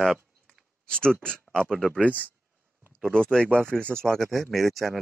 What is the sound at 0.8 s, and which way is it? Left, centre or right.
Speech, centre.